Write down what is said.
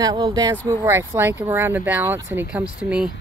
That little dance move where I flank him around to balance and he comes to me.